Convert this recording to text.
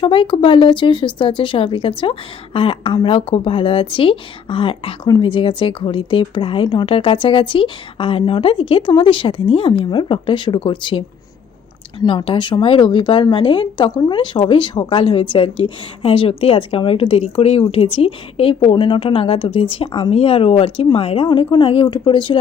সবাই খুব ভালো আছো, সুস্থ আছো, স্বাভাবিক আছো, আর আমরাও খুব ভালো আছি। আর এখন বেজে গেছে ঘড়িতে প্রায় 9টার কাছাকাছি। আর 9টা থেকে তোমাদের সাথে নিয়ে আমি আমার ব্লগটা শুরু করছি। 9টার সময় রবিবার, মানে তখন মানে সবেই সকাল হয়েছে আর কি। হ্যাঁ সত্যি আজকে আমরা একটু দেরি করেই উঠেছি, এই 8:45 নাগাদ উঠেছি আমি আর ও আর কি। মায়েরা অনেকক্ষণ আগে উঠে পড়েছিল।